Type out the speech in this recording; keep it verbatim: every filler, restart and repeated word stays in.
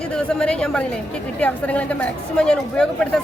ദിവസം വരെ ഞാൻ പറഞ്ഞില്ലേ, എനിക്ക് കിട്ടിയ അവസരങ്ങൾ എന്റെ മാക്സിമം ഞാൻ ഉപയോഗപ്പെടുത്താൻ.